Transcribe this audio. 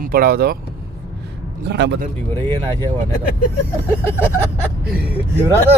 પડાવતો ઘણા બધા બીવરાઈએ નાખ્યા મને તો. બીવરાતો.